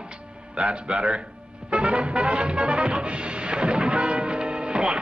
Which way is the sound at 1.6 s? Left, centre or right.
Right.